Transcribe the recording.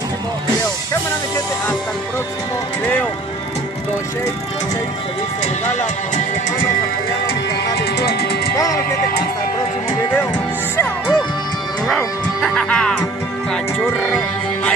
Video. Cámara, mi gente, hasta el próximo video. Doshei se viste de gala con sus hermanos apoyando a mi canal YouTube. Cámara, mi gente, hasta el próximo video. Cachorro.